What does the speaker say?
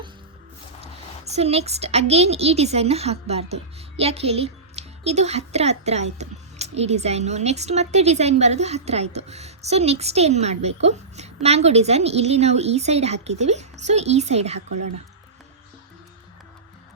So next again ಈ ಡಿಸೈನ್ನ ಹಾಕಬಾರ್ದು. ಯಾಕೆ ಹೇಳಿ? ಇದು ಹತ್ತಿರ ಹತ್ತಿರ ಆಯಿತು ಈ ಡಿಸೈನು. ನೆಕ್ಸ್ಟ್ ಮತ್ತೆ ಡಿಸೈನ್ ಬರೋದು ಹತ್ತಿರ ಆಯಿತು. ಸೊ ನೆಕ್ಸ್ಟ್ ಏನು ಮಾಡಬೇಕು? ಮ್ಯಾಂಗೋ ಡಿಸೈನ್ ಇಲ್ಲಿ ನಾವು ಈ ಸೈಡ್ ಹಾಕಿದ್ದೀವಿ. ಸೊ ಈ ಸೈಡ್ ಹಾಕ್ಕೊಳ್ಳೋಣ.